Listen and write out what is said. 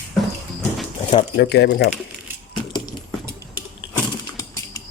นะครับเดี๋ยวแกะเบิ่งครับ